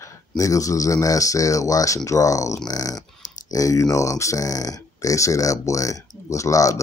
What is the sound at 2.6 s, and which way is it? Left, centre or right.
Speech, left.